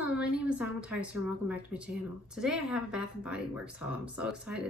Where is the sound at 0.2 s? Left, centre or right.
Centre.